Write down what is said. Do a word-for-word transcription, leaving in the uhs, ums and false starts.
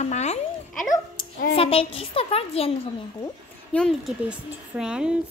Allô? Il s'appelle Christopher Diane Romero. Et on était best friends.